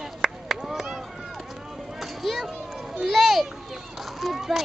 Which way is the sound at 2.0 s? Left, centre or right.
Centre.